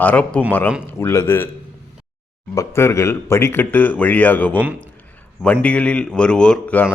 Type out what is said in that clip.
அரப்பு மரம் உள்ளது. பக்தர்கள் படிக்கட்டு வழியாகவும் வண்டிகளில் வருவோர்க்கான.